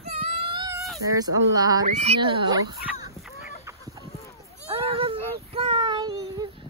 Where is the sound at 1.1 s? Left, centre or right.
Centre.